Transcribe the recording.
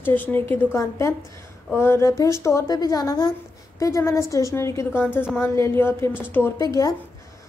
Stationery की दुकान पे, और फिर स्टोर पे भी जाना था। फिर जब मैंने स्टेशनरी की दुकान से सामान ले लिया और फिर मैं स्टोर पे गया।